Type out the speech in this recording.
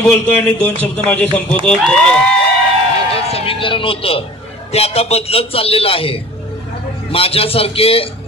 बोलतोय आणि दोन शब्द माझे संपवतो. धन्यवाद. हे जे समीकरण होतं ते आता बदलत चाललेलं आहे. माझ्यासारखे.